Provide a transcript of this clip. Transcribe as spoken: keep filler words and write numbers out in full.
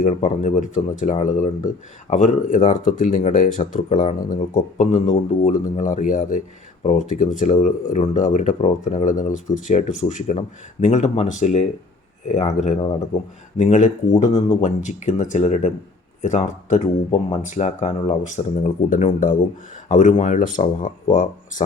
പറഞ്ഞു വരുത്തുന്ന ചില ആളുകളുണ്ട്. അവർ യഥാർത്ഥത്തിൽ നിങ്ങളുടെ ശത്രുക്കളാണ്. നിങ്ങൾക്കൊപ്പം നിന്നുകൊണ്ട് പോലും നിങ്ങളറിയാതെ പ്രവർത്തിക്കുന്ന ചിലരുണ്ട്. അവരുടെ പ്രവർത്തനങ്ങളെ നിങ്ങൾ തീർച്ചയായിട്ടും സൂക്ഷിക്കണം. നിങ്ങളുടെ മനസ്സിലെ ആഗ്രഹങ്ങൾ നടക്കും. നിങ്ങളെ കൂടെ നിന്ന് വഞ്ചിക്കുന്ന ചിലരുടെ യഥാർത്ഥ രൂപം മനസ്സിലാക്കാനുള്ള അവസരം നിങ്ങൾക്ക് ഉടനെ ഉണ്ടാകും. അവരുമായുള്ള സഹ.